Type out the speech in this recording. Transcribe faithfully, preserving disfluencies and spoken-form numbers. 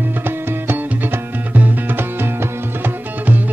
(no speech)